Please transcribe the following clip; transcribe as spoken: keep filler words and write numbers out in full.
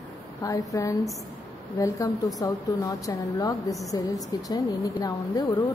Hi friends, welcome to South to North channel vlog. This is Ezhil's Kitchen. இன்றைக்கி நான் வந்து ஒரு